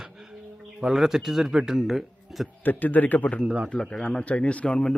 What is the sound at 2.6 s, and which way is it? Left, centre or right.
Speech, left.